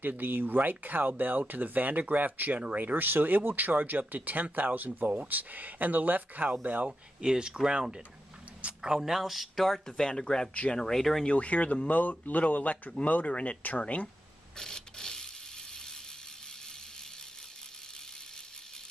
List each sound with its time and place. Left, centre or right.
0.0 s speech: right
6.9 s speech: centre
9.8 s speech: centre
10.8 s speech: centre
11.2 s speech: left
14.6 s printer: centre